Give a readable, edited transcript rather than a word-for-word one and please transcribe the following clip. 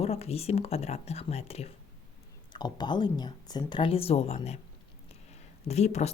48 квадратних метрів. Опалення централізоване. Дві.